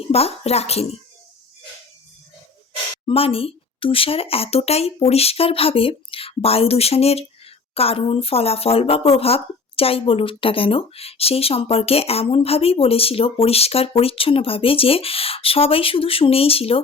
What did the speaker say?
বা রাখেনি। মানে তুষার এতটাই পরিষ্কারভাবে বায়ু দূষণের কারণ, ফলাফল বা প্রভাব যাই বলুক না কেন, সেই সম্পর্কে এমনভাবেই বলেছিল পরিষ্কার পরিচ্ছন্নভাবে যে সবাই শুধু শুনেই ছিল।